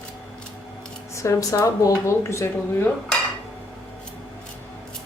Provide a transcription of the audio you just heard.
Sarımsağı bol bol güzel oluyor.